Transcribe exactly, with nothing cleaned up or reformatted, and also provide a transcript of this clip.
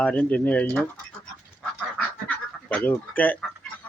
ആരും തിന്നു കഴിഞ്ഞു. പതുക്കെ.